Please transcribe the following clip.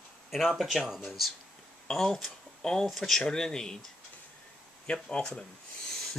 In our pajamas. All for children in need. Yep, all for them.